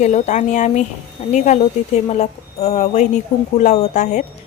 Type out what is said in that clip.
गेलोत आणि आम्ही निघालो. तिथे मला वहिनी कुंकू लावत आहेत.